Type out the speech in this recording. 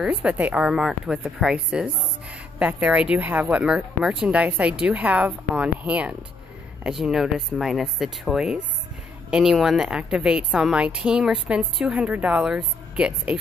But they are marked with the prices. Back there I do have what merchandise I do have on hand. As you notice, minus the toys. Anyone that activates on my team or spends $200 gets a